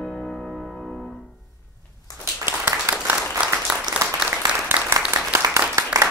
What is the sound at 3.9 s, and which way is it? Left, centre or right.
Applause, right.